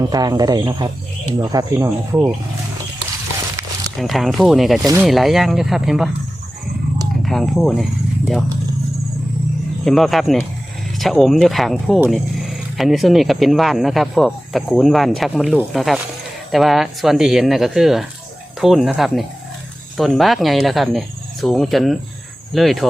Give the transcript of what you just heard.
ต่างๆก็ได้นะครับ เห็นบ่ครับพี่น้อง ภู ข้างๆ ภูนี่ก็จะมีหลายอย่างอยู่ครับ เห็นบ่ ข้างๆ ภูนี่ เดี๋ยว เห็นบ่ครับนี่ ชะอมอยู่ข้างภูนี่ อันนี้ส่วนนี้ก็เป็นว่านนะครับ พวกตระกูลว่านชักมดลูกนะครับ แต่ว่าส่วนที่เห็นน่ะก็คือทูนนะครับนี่ ต้นบักใหญ่แล้วครับนี่ สูงจนเลยท่วม